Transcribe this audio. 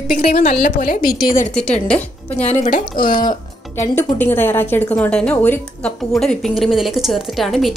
Whipping cream നല്ലപോലെ beat ചെയ്തെടുത്തിട്ടുണ്ട്. അപ്പോൾ ഞാനിവിടെ 2 പുഡിങ് തയ്യാറാക്കി എടുക്കുന്നതുകൊണ്ട് തന്നെ ഒരു കപ്പ് കൂടെ വിപ്പിംഗ് ക്രീം ഇതിലേക്ക് ചേർത്തിട്ടാണ് ബീറ്റ്.